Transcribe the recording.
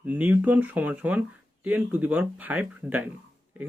Newton সমান সমান 10 to the power 5 dyne.